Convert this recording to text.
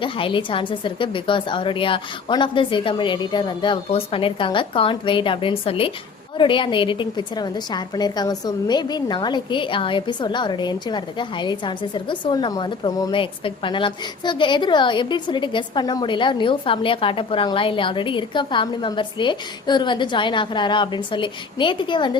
Highly chances இருக்குது. Because அவருடைய one of the Zee Tamil editor வந்து அவர் போஸ்ட் பண்ணியிருக்காங்க, காண்ட் வெயிட் அப்படின்னு சொல்லி அவருடைய அந்த எடிட்டிங் பிக்சரை வந்து ஷேர் பண்ணியிருக்காங்க. ஸோ மேபி நாளைக்கு எபிசோடில் அவருடைய என்ட்ரி வரதுக்கு ஹைலி சான்சஸ் இருக்குது. ஸோ நம்ம வந்து ப்ரொமோமே எக்ஸ்பெக்ட் பண்ணலாம். ஸோ எப்படின்னு சொல்லிட்டு கெஸ் பண்ண முடியல. நியூ ஃபேமிலியாக காட்ட போகிறாங்களா, இல்லை ஆல்ரெடி இருக்க ஃபேமிலி மெம்பர்ஸ்லேயே இவர் வந்து ஜாயின் ஆகுறாரா அப்படின்னு சொல்லி. நேற்றுக்கே வந்து.